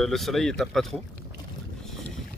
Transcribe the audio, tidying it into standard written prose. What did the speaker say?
Le soleil ne tape pas trop.